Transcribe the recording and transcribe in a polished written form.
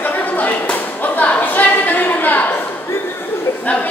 Вот так. Мешайте.